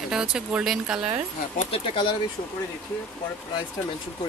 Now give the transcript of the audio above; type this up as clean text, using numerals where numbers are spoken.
এটা হচ্ছে golden colour. হ্যাঁ, প্রত্যেকটা কালার আমি শো করে দিচ্ছি, পরে প্রাইসটা মেনশন করে।